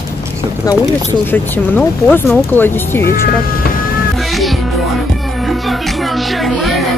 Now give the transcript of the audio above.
На улице уже темно, поздно, около 10 вечера.